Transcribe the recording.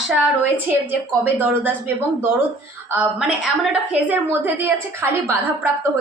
আশা রয়েছে যে কবে দরদ আসবে, এবং দরদ মানে এমন একটা ফেজের মধ্যে দিয়ে যাচ্ছে, খালি বাধাপ্রাপ্ত।